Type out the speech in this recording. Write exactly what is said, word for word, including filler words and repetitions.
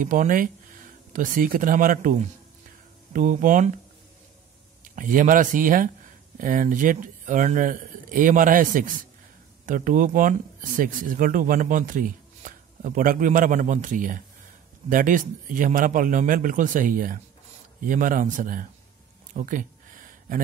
Upon ए तो सी कितना हमारा to two upon ये हमारा सी है एंड ये एंड ए हमारा है सिक्स तो two upon six is equal to one upon three product भी हमारा one upon three है that is ये हमारा पॉलिनोमियल बिल्कुल सही है ये हमारा आंसर है ओके।